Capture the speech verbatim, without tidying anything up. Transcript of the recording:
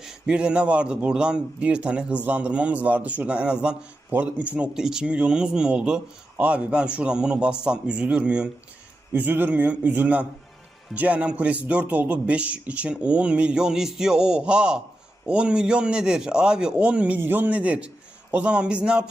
Bir de ne vardı buradan? Bir tane hızlandırmamız vardı. Şuradan en azından bu arada üç nokta iki milyonumuz mu oldu? Abi ben şuradan bunu bassam üzülür müyüm? Üzülür müyüm? Üzülmem. Cehennem Kulesi dört oldu. beş için on milyon istiyor. Oha! on milyon nedir? Abi on milyon nedir? O zaman biz ne yapacağız?